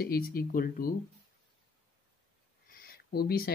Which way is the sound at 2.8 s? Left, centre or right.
Left.